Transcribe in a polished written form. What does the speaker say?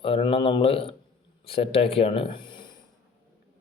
ഒരെണ്ണം നമ്മൾ സെറ്റാക്കിയാണ്.